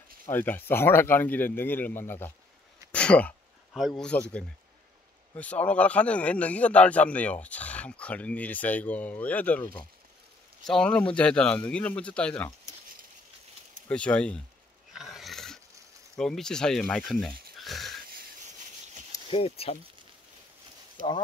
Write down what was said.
아니다. 사우나 가는 길에 능이를 만나다. 아이고, 웃어 죽겠네. 사우나 가라 가는데 왜 능이가 날 잡네요. 참 그런 일이어 이거. 애들이고. 사우나를 먼저 해야 되나 능이를 먼저 따야 되나. 그렇죠. 요 밑에 사이에 많이 컸네. 참. 사우나.